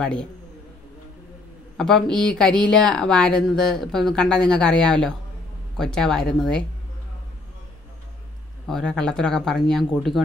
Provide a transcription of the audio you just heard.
പരിപാടിയാണ്. അപ്പം ഈ കരിയില വാരുന്നത് ഇപ്പം കണ്ടാൽ നിങ്ങൾക്കറിയാമല്ലോ, കൊച്ചാ വാരുന്നതേ. ഓരോ കള്ളത്തരമൊക്കെ പറഞ്ഞ് ഞാൻ കൂട്ടിക്കൊണ്ട്.